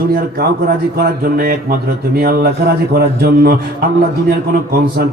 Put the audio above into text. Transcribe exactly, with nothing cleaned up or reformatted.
দুনিয়ার কাউকে রাজি করার জন্য, একমাত্র তুমি আল্লাহকে রাজি করার জন্য। আল্লাহ, দুনিয়ার কোনো কনসার্ন।